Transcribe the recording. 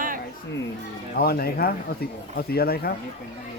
เอาอันไหนคะ เอาสีอะไรคะ